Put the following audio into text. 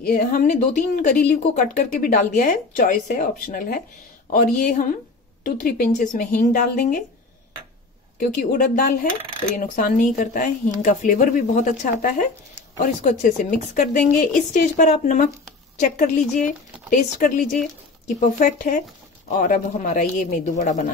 हमने 2-3 करी लीव को कट करके भी डाल दिया है, चॉइस है, ऑप्शनल है। और ये हम 2-3 पिंचेस में हींग डाल देंगे, क्योंकि उड़द दाल है तो ये नुकसान नहीं करता है। हींग का फ्लेवर भी बहुत अच्छा आता है। और इसको अच्छे से मिक्स कर देंगे। इस स्टेज पर आप नमक चेक कर लीजिए, टेस्ट कर लीजिए कि परफेक्ट है। और अब हमारा ये मेदू वड़ा बना।